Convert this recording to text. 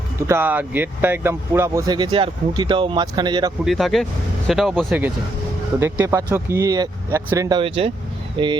দুটা গেটটা একদম পুরা বসে গেছে, আর খুঁটিটাও মাঝখানে যেটা খুঁটি থাকে সেটাও বসে গেছে। তো দেখতে পাচ্ছ কি অ্যাক্সিডেন্টটা হয়েছে। এই।